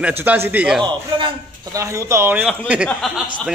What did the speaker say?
Nek juta sithik ya. Oh, berapa, Kang? Setengah yuta ini langsung.